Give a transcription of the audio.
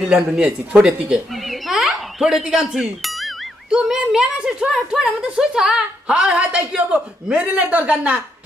Land নিয়েছি ঠোঁটের দিকে। হ্যাঁ, ঠোঁটের দিকে আনছি। তুমি মেয়ে মানুষের ঠোঁটের মধ্যে শুইছ? হ্যাঁ হ্যাঁ, তাই কি হবো, মেরিলের দরকার না।